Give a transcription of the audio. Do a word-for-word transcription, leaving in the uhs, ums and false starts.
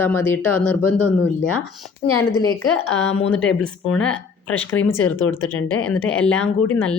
മതി കേട്ടോ, നിർബന്ധമൊന്നുമില്ല. ഞാനിതിലേക്ക് മൂന്ന് table spoon fresh cream ചേർത്ത് കൊടുത്തിട്ടുണ്ട്. എന്നിട്ട് എല്ലാം കൂടി നല്ല.